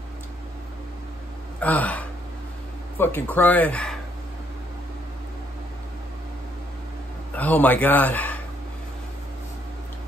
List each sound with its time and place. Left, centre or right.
1.6 s speech: centre
7.3 s speech: centre